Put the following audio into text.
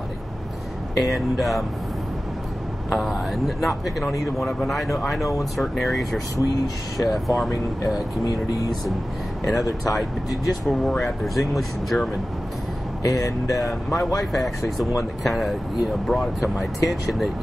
And not picking on either one of them. I know in certain areas are Swedish farming communities and other type, but just where we're at, there's English and German. And my wife actually is the one that kind of, you know, brought it to my attention that,